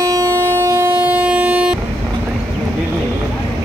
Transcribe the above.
(no speech)